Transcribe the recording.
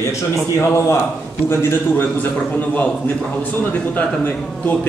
Якщо міський голова ту кандидатуру, яку запропонував, не проголосована депутатами, то